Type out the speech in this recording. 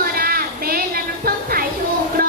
ดา เบสและน้ำส้มสายชูกร